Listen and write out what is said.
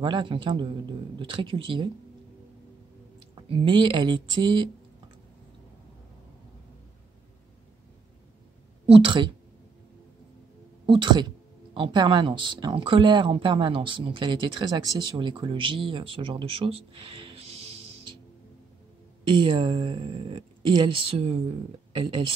Voilà, quelqu'un de très cultivé. Mais elle était outrée, outrée, en permanence, en colère en permanence. Donc elle était très axée sur l'écologie, ce genre de choses. Et elle